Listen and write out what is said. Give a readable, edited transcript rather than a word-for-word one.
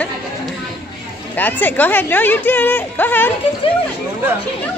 That's it. Go ahead. No, you did it. Go ahead. You can do it.